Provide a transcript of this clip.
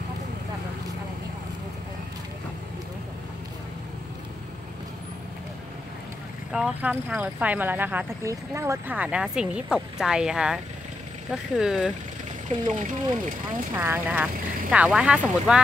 ถ้าพรุ่งนี้แบบเราคิดอะไรไม่ออกไม่รู้จะไปหาอะไรทำอยู่ต้องสวนผัก ก็ข้ามทางรถไฟมาแล้วนะคะตะกี้นั่งรถผ่านนะคะ สิ่งที่ตกใจนะคะ ก็คือ คุณลุงที่ยืนอยู่ข้างช้างนะคะกะว่าถ้าสมมุติว่า